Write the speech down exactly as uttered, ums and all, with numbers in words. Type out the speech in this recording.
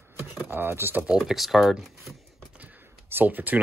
Uh, just a Vulpix card. Sold for two.